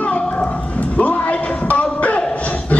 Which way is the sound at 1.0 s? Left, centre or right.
Left.